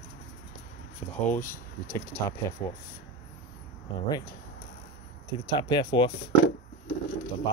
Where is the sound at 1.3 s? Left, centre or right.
Centre.